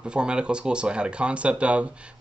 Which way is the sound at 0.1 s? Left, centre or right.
Right.